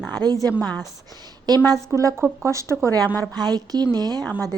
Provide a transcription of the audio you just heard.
আর এই যে মাছ, এই মাছগুলো খুব কষ্ট করে আমার ভাই কিনে আমাদের।